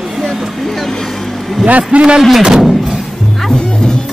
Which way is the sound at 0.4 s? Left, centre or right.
Centre.